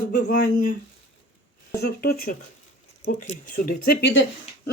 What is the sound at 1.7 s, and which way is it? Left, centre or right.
Speech, left.